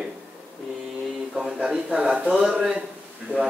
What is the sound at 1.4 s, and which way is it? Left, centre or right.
Speech, centre.